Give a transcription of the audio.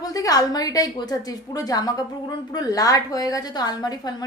বলতে কি আলমারিটাই গোছাচ্ছিস, পুরো জামা কাপড়গুলো পুরো লাট হয়ে গেছে, তো আলমারি ফালমারি।